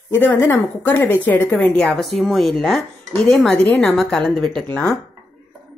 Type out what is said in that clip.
இதை வந்து நம்ம குக்கரில் வச்சு எடுக்க வேண்டிய அவசியமும் இல்லை. இதே மாதிரியே நம்ம கலந்து விட்டுக்கலாம்.